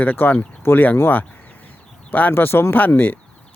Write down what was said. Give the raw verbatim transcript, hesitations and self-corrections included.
ตรกรผู้เลี้ยงงัว การผสมพันธุ์นี่